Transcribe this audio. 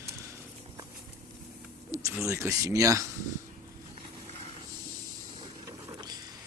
Тут велика сім'я.